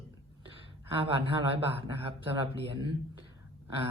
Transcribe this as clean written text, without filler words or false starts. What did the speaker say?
5,500 บาทนะครับสำหรับเหรียญ